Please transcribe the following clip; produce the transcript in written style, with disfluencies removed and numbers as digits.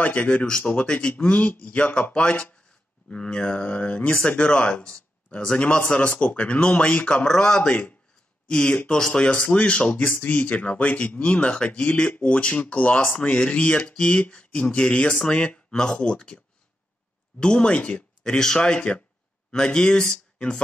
Я говорю, что вот эти дни я копать не собираюсь, заниматься раскопками. Но мои комрады и то, что я слышал, действительно в эти дни находили очень классные, редкие, интересные находки. Думайте, решайте. Надеюсь, информация.